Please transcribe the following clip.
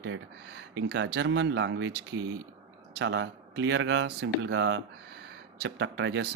ఇంకా జర్మన్ లాంగ్వేజ్కి చాలా క్లియర్గా, సింపుల్గా చెప్తా ట్రై చేస్తాను.